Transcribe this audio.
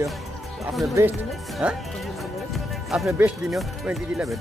आफ्नो बेस्ट, आफ्नो बेस्ट दिने हो। दिदीलाई भेट।